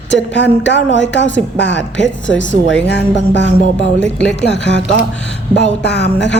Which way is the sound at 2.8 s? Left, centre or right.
Left.